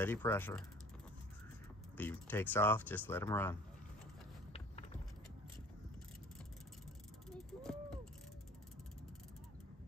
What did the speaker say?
Steady pressure. If he takes off, just let him run.